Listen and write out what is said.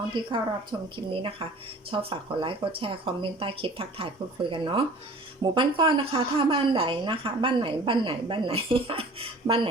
ที่เข้ารับชมคลิปนี้นะคะ ชอบฝากกดไลค์กดแชร์คอมเมนต์ใต้คลิปทักทายพูดคุยกันเนาะหมู่บ้านก้อนนะคะ ถ้าบ้านไหนนะคะ บ้านไหนบ้านไหนบ้านไหน บ้านไหน